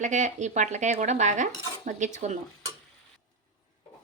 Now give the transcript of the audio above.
అలాగే ఈ పొట్లకాయ కూడా బాగా మగ్గించుకుందాం.